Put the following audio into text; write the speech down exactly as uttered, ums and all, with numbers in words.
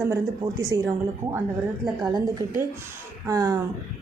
இருந்து பூர்த்தி செய்கிறவங்களுக்கும், அந்த விரதத்தில் கலந்துக்கிட்டு.